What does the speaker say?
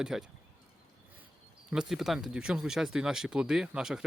Геть. У нас тоді питання тоді, в чому заключаються тоді наші плоди, наша.